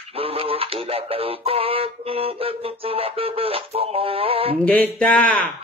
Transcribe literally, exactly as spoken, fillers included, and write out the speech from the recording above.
Lelo elaka ekoki, ekiti na bebe ya Kongo. Ngeta.